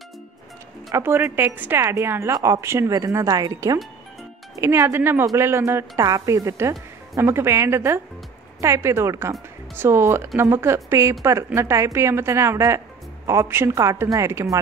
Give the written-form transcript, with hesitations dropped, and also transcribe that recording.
അപ്പോൾ ഒരു text add ചെയ്യാനുള്ള ഓപ്ഷൻ വരുന്നതായിരിക്കും. ഇനി അതിന്റെ മുകളിലൊന്ന് ടാപ്പ് ചെയ്തിട്ട് നമുക്ക് വേണ്ടത് ടൈപ്പ് ചെയ്ത് കൊടുക്കാം. സോ നമുക്ക് പേപ്പർ എന്ന് ടൈപ്പ് ചെയ്യുമ്പോൾ തന്നെ അവിടെ ഓപ്ഷൻ കാട്ടുന്നതായിരിക്കും.